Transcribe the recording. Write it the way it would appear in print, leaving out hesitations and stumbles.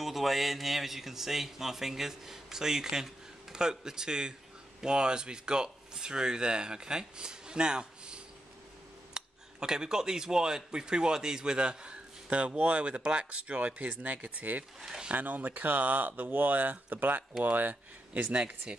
All the way in here, as you can see, my fingers, so you can poke the two wires we've got through there. Okay, now, okay, we've got these wired, we've pre-wired these with the wire with a black stripe is negative, and on the car the black wire is negative.